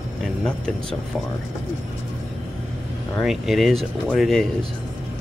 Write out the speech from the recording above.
And nothing so far. Alright, it is what it is.